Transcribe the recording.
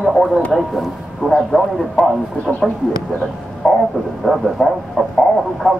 Organizations who have donated funds to complete the exhibit also deserve the thanks of all who come.